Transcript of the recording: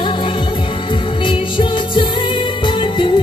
你说最。